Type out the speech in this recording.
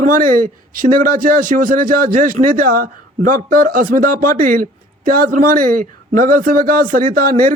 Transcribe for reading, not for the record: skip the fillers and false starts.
प्रमाणे शिंदेगटाच्या शिवसेनेच्या ज्येष्ठ नेत्या डॉक्टर अस्मिता पाटील, त्याचप्रमाणे नगरसेविका सरिता.